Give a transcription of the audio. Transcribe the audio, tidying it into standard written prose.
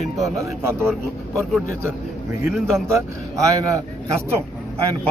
ఏంటో అన్నది కొంతవరకు వర్కౌట్ చేశారు. మిగిలిందంతా ఆయన కష్టం, ఆయన.